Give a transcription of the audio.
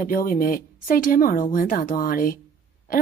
ပြောပေမဲ့စိတ်ထဲမှာတော့ဝမ်းသာသွားရတယ်။ အဲ့